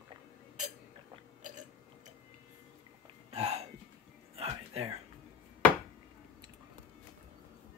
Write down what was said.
All right, there.